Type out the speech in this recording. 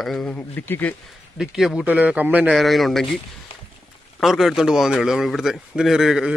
ഡിക്കിയോ Bhutto complaint ആരെങ്കിലും ഉണ്ടെങ്കിൽ അവർക്ക് എടുത്തുകൊണ്ട് പോകാന്നേ ഉള്ളൂ. നമ്മൾ ഇവിടുത്തെ ഇതിന് ചെറിയ.